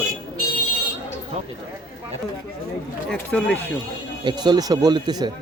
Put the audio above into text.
4100। 4100 বলিতেছে।